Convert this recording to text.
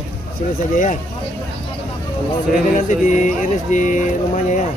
Sini saja ya. Kalau nanti diiris di rumahnya ya.